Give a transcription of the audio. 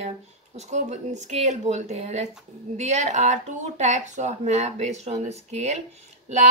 उसको स्केल बोलते हैं। There are two types of map based on the scale.